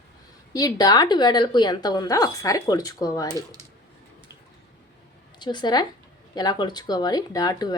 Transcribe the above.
ఈ డాట్ వెడల్పు ఎంత ఉందో ఒకసారి కొలుచుకోవాలి. చూసారా ఎలా కొలుచుకోవాలి? డాటు.